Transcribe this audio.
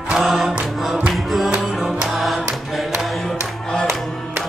Akong awiton ug akong dalayon aron.